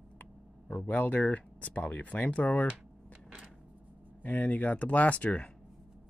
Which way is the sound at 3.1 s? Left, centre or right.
Right.